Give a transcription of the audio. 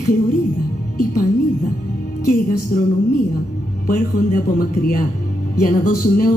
Χλωρίδα, η πανίδα και η γαστρονομία που έρχονται από μακριά για να δώσουν νέο.